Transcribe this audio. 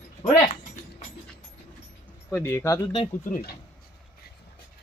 બોલે, કોઈ દેખાતું જ નહીં કૂતરું.